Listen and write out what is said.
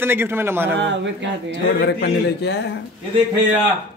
इतने गिफ्ट में न माना वो। हाँ, वो कहते हैं। छोड़ भर पन्नी लेके आए हैं। ये देखे यार।